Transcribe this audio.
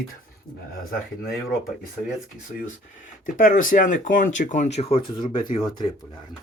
Західна Європа і Совєтський Союз. Тепер росіяни конче-конче хочуть зробити його триполярним.